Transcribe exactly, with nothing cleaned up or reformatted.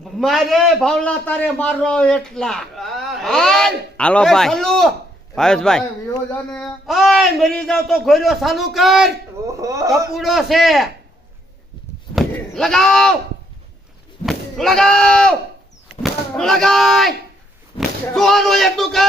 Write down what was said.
મારે ભાવલા તારે મારો એટલા. હાલ. એ હાલો ભાઈ. સલ્લુ. ભાવેશભાઈ. ઓય મરી જાવ તો ઘોર્યો ચાલુ કર. કપૂડો છે. લગાવ લગાવ લગાય. જોવાનું એટલું કર.